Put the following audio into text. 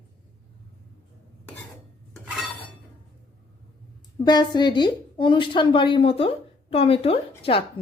ব্যাস রেডি অনুষ্ঠান বাড়ির মতো টমেটোর চাটনি।